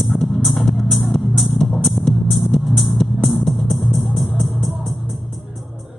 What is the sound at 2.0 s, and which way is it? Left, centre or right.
Music, left.